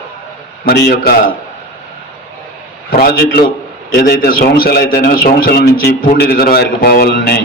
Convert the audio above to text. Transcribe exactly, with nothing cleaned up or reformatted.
మరి ఈ యొక్క ప్రాజెక్టులు ఏదైతే సోమశిల అయితేనే సోమశిల నుంచి పూండి రిజర్వాయర్కి పోవాలని.